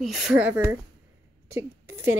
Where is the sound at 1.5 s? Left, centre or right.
Centre.